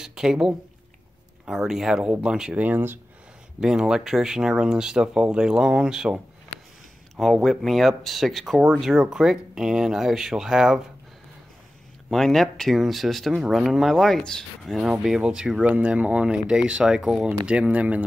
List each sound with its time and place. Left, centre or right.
0.0 s speech: centre
2.5 s speech: right
3.6 s speech: centre
7.4 s speech: centre
12.1 s speech: centre
14.8 s speech: centre
15.7 s speech: right; by 17.4 s centre
17.5 s speech: right